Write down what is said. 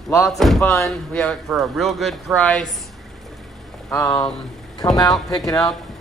Lots of fun. We have it for a real good price. Come out, pick it up.